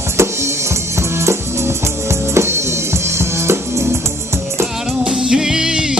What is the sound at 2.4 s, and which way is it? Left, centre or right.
Music, right.